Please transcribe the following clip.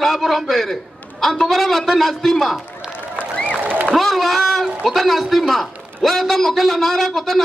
Burombere. Antu baria batina stima. Rurwa gutina stima. Weta Mukila nara gutina.